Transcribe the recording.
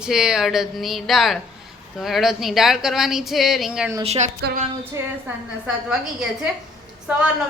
છે અડદની દાળ. તો અડદની દાળ કરવાની છે, રીંગણનું શાક કરવાનું છે. સાંજના 7 વાગી ગયા છે. સવારનો.